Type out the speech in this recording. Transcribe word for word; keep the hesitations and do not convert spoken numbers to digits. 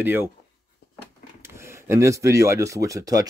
Video. In this video, I just wish to touch